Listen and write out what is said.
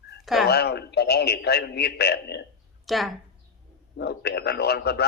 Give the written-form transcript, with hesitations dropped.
ค่ะ แต่ว่าตารางเลขไทยมันมี 8 เนี่ย จ้ะ 8 มันอ่อนกำลัง